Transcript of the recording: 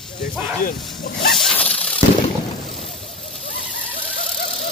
Die explodieren.